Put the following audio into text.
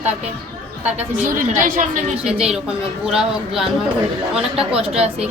তার কাছে বিয়ে করতে রাজি আছি। সে যেরকম হোক, বুড়া হোক, জোয়ান হোক, অনেকটা কষ্ট আছে।